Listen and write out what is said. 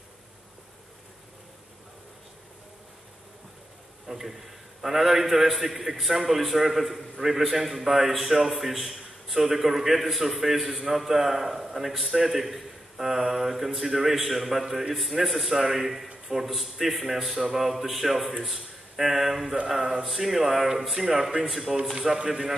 Okay. Another interesting example is represented by shellfish. So the corrugated surface is not an aesthetic consideration, but it's necessary for the stiffness about the shellfish. And similar principles is applied in